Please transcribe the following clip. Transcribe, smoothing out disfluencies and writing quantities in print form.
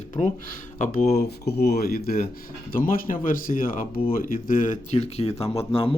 Pro, або в кого йде домашня версія, або йде тільки там одна.